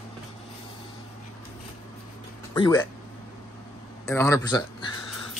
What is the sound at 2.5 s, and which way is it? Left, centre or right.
Speech, centre.